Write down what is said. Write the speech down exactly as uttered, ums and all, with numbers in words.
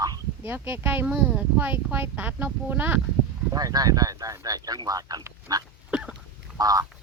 เดี๋ยวใกล้ๆมือค่อยค่อยตัดเนาะปูเนาะ ได้ได้ได้ได้ได้จังหวะกันนะ อ่า